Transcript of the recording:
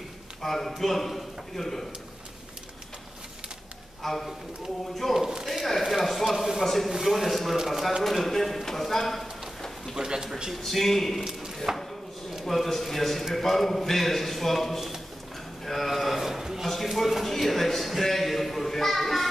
Para o Johnny. Cadê o Johnny? Ah, o John, tem aquelas fotos que eu passei para o Johnny a semana passada, não deu tempo de passar? Do projeto esportivo? Sim. Nós vamos, enquanto as crianças se preparam, ver essas fotos. Acho que foi no dia da estreia do projeto, é isso?